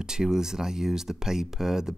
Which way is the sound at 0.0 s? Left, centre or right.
Centre.